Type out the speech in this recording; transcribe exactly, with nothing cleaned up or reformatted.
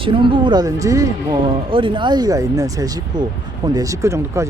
신혼부부라든지 뭐 어린 아이가 있는 세 식구 혹은 네 식구 정도까지.